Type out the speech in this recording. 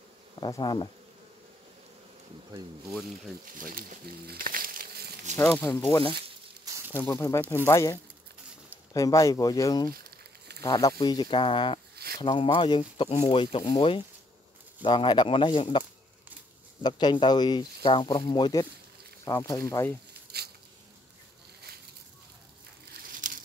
អាសាម 29 28 ពី 29ណា29 28 28ហ៎28ព្រោះយើងការដឹកពីចការក្នុងមកយើងទុកមួយទុកមួយដល់ថ្ងៃដឹកមកនេះយើងដឹកចេញទៅកាងប្រុសមួយទៀតសល់28។